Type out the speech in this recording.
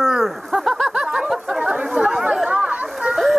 Oh my God.